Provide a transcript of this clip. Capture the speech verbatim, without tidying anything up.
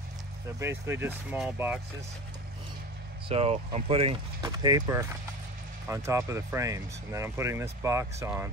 They're basically just small boxes. So I'm putting the paper on top of the frames, and then I'm putting this box on.